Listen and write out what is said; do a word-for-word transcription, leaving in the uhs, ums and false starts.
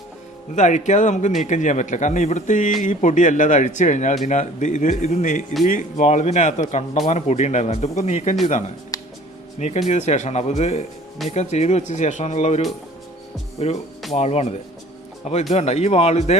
ഇത് അഴിക്കാതെ നമുക്ക് നീക്കം ചെയ്യാൻ പറ്റില്ല. കാരണം ഇവിടുത്തെ ഈ ഈ പൊടിയല്ലാതെ അഴിച്ചു കഴിഞ്ഞാൽ ഇതിന ഇത് ഇത് ഇത് നീ- ഇത് ഈ വാൾവിനകത്ത് കണ്ടമാനം പൊടി ഉണ്ടായിരുന്നു. ഇതൊക്കെ നീക്കം ചെയ്താണ്, നീക്കം ചെയ്ത ശേഷമാണ്. അപ്പോൾ ഇത് നീക്കം ചെയ്ത് വെച്ച ശേഷമുള്ള ഒരു ഒരു വാൾവാണിത്. അപ്പോൾ ഇത് കണ്ട ഈ വാൾവ് ഇതേ.